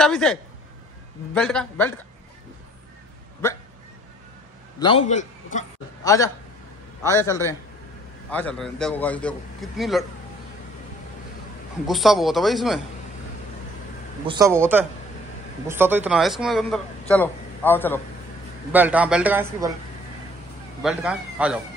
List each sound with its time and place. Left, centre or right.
0.0 s a man's voice: centre
4.7 s a man's voice: centre
6.0 s a man's voice: centre
11.9 s a man's voice: centre
14.2 s a man's voice: centre
15.7 s a man's voice: centre
18.7 s a man's voice: centre
20.8 s a man's voice: centre